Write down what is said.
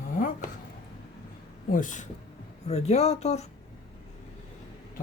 Так. Ось радіатор.